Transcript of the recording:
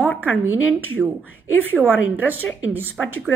More convenient to you. If you are interested in this particular